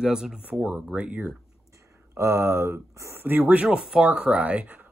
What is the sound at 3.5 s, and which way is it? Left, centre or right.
Speech, centre.